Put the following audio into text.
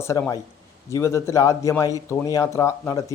അവസരമായി. ജീവിതത്തിൽ ആദ്യമായി തോണിയാത്ര നടത്തി.